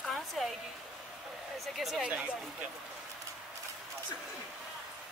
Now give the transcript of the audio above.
कहाँ से आएगी, ऐसे कैसे आएगी गाड़ी?